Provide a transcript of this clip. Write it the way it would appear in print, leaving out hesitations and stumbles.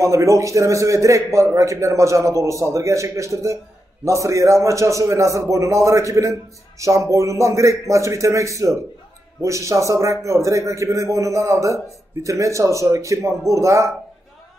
Anda bir low kick denemesi ve direkt rakiplerin bacağına doğru saldırı gerçekleştirdi. Nasır yere almaya çalışıyor ve Nasır boynunu aldı rakibinin. Şu an boynundan direkt maçı bitirmek istiyor. Bu işi şansa bırakmıyor. Direkt rakibinin boynundan aldı. Bitirmeye çalışıyor. Kimman burada.